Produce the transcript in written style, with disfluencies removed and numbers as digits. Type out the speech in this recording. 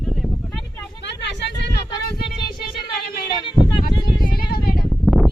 మరి ప్రశాంత్ సార్ ఒక రోజు తీసేసారు కదా మేడం. అబ్జర్వ్ చేయలేదా మేడం?